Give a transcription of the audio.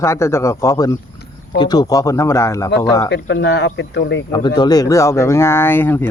ษาเจ้าก็ขอเพิ่น จุดธูปขอเพิ่นธรรมดานี่ล่ะ เพราะว่า บ่ต้องเป็นปัญหา เอาเป็นตัวเลข เอาเป็นตัวเลขหรือเอาแบบง่ายๆ จังซี่